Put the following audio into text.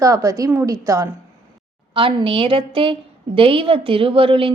முடித்தான். அந்நேரத்தே தெய்வத் திருவருளின்.